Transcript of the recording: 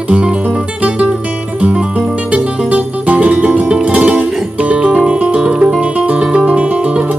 (no speech)